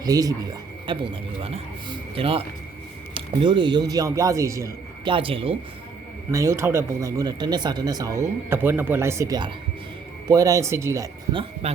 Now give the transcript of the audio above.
လေးထိပြီးပါအဲ့ပုံစံမျိုးပါနော်ကျွန်တော်အမျိုးတွေယုံကြည်အောင်ပြစေခြင်းပြခြင်းလို့နံရိုးထောက်တဲ့ပုံစံမျိုးနဲ့တစ်နှစ်စာတစ်နှစ်စာကိုတပွဲနှစ်ပွဲလိုက်စစ်ပြတာပွဲတိုင်းစစ်ကြည့်လိုက်နော်။